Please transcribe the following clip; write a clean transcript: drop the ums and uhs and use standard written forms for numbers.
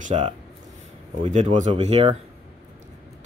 That. What we did was over here,